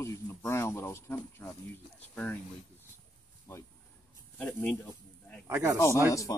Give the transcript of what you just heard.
Was using the brown, but I was kind of trying to use it sparingly because, like, I didn't mean to open your bag. I got a Oh, no, that's fine.